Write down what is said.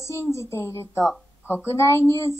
信じていると、国内ニュース。